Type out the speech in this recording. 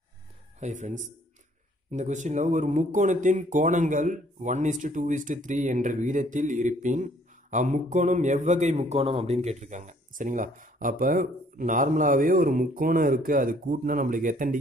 Hi friends, இந்த கொஸ்டினில் ஒரு முக்கோணத்தின் கோணங்கள் 1:2:3 என்ற விகிதத்தில் இருப்பின் அம்முக்கோணம் எவ்வகை முக்கோணம் அப்படின்னு கேட்டிருக்காங்க. சரிங்களா? அப்போ நார்மலாகவே ஒரு முக்கோணம் இருக்குது, அது கூட்டினா நம்மளுக்கு எத்தனை